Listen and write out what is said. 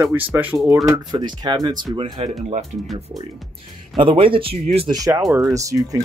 That we special ordered for these cabinets, we went ahead and left in here for you. Now the way that you use the shower is you can